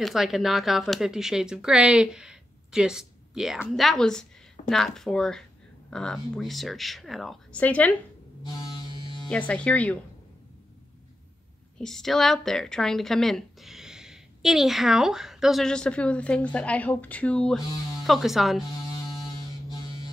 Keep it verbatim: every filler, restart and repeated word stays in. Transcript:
It's like a knockoff of Fifty Shades of Grey. Just, yeah, that was not for uh, research at all. Satan? Yes, I hear you. He's still out there trying to come in. Anyhow, those are just a few of the things that I hope to focus on.